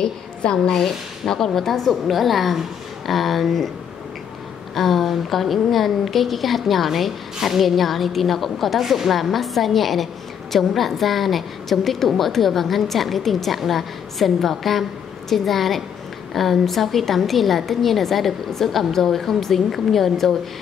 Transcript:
Dòng này ấy, nó còn có tác dụng nữa là có những cái hạt nhỏ này, hạt nghiền nhỏ này thì nó cũng có tác dụng là massage nhẹ này, chống rạn da này, chống tích tụ mỡ thừa và ngăn chặn cái tình trạng là sần vỏ cam trên da đấy. Sau khi tắm thì là tất nhiên là da được dưỡng ẩm rồi, không dính, không nhờn rồi.